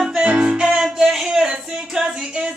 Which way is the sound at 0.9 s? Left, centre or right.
Centre.